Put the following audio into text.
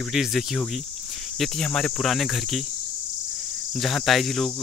Activities देखी होगी। ये थी हमारे पुराने घर की, जहाँ ताई जी लोग।